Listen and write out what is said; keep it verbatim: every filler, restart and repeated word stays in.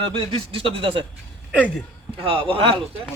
Disturb দিতেছে। এই যে। হ্যাঁ, ওখান ভালো।